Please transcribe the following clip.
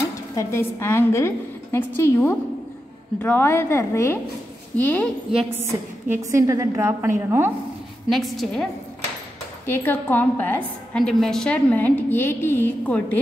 That is angle. Next you draw the ray AX. Xன்றதை draw பண்ணிடணும். Next take a compass and measurement AT equal to.